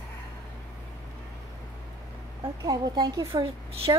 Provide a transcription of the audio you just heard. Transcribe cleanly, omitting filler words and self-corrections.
Okay, well, thank you for showing.